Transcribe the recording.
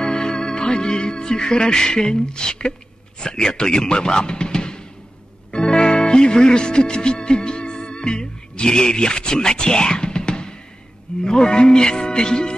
Полейте хорошенечко. Советуем мы вам. И вырастут ветвистые деревья в темноте. Но вместо листьев.